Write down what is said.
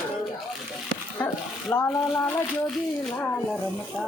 લાલ લાલ જોગી લાલ રમતા.